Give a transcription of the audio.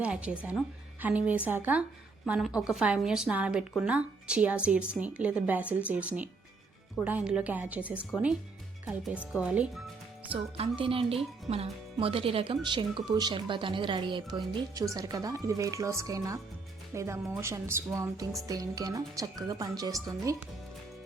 Add చేశాను. Honey వేసాక మనం ఒక 5 మినిట్స్ నానబెట్టుకున్న చియా సీడ్స్ని లేదా బాసిల్ సీడ్స్ని కూడా ఇందులోకి యాడ్ చేసేసుకొని కలిపేసుకోవాలి. సో అంతేనండి, మన మొదటి రకం శంకుపూ షర్బత్ అనేది రెడీ అయిపోయింది. చూసారు కదా, ఇది వెయిట్ లాస్కైనా లేదా మోషన్స్, వామిటింగ్స్ దేనికైనా చక్కగా పనిచేస్తుంది.